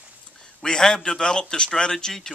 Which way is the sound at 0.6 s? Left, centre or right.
Centre.